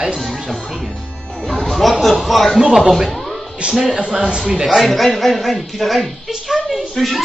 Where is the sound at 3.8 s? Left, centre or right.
Centre.